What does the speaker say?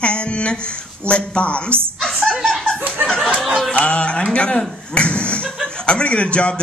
10 lip balms. I'm gonna get a job.